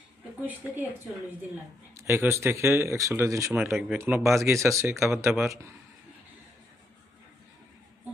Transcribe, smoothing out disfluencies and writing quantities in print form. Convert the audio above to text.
21 থেকে 41 দিন লাগবে। 21 থেকে 41 দিন সময় লাগবে। কোনো বাস গেছ আছে খাবার দাবার?